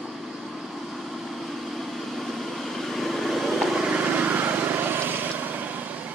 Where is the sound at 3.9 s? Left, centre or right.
Right.